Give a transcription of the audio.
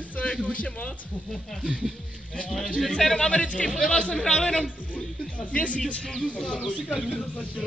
To jako už je moc. Přece jenom americký fotbal jsem hrál jenom měsíc.